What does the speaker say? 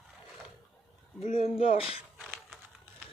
Блиндаж.